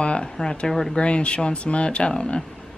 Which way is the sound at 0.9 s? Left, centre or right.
Left.